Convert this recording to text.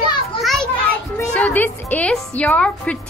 So this is your